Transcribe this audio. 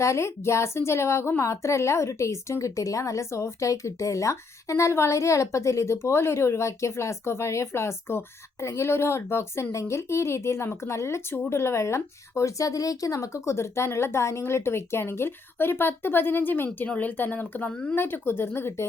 ഗ്യാസും ചിലവാകും, മാത്രമല്ല ഒരു ടേസ്റ്റും കിട്ടില്ല, നല്ല സോഫ്റ്റായി കിട്ടുകയില്ല. എന്നാൽ വളരെ എളുപ്പത്തിൽ ഇതുപോലൊരു ഒഴിവാക്കിയ ഫ്ലാസ്കോ പഴയ ഫ്ലാസ്കോ അല്ലെങ്കിൽ ഒരു ഹോട്ട് ബോക്സ് ഉണ്ടെങ്കിൽ ഈ രീതിയിൽ നമുക്ക് നല്ല ചൂടുള്ള വെള്ളം ഒഴിച്ച് അതിലേക്ക് നമുക്ക് കുതിർത്താനുള്ള ധാന്യങ്ങളിട്ട് വെക്കുകയാണെങ്കിൽ ഒരു 10-15 മിനിറ്റിനുള്ളിൽ തന്നെ നമുക്ക് നന്നായിട്ട് കുതിർന്ന് കിട്ടുകയും.